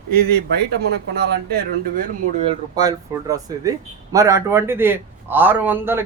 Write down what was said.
ఇది బయట మనం కొనాలంటే 2000 3000 రూపాయలు ఫుల్ డ్రెస్ ఇది. మరి అటువంటిది 600.